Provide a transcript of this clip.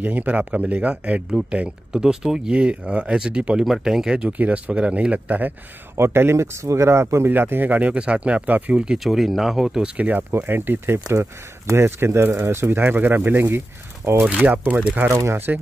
यहीं पर आपका मिलेगा add blue tank. तो दोस्तों ये HD polymer tank है जो कि रस्ट वगैरह नहीं लगता है और टेलीमिक्स वगैरह आपको मिल जाते हैं गाड़ियों के साथ में। आपका फ्यूल की चोरी ना हो तो उसके लिए आपको एंटी थेफ्ट जो है इसके अंदर सुविधाएं वगैरह मिलेंगी। और ये आपको मैं दिखा रहा हूँ यहाँ से।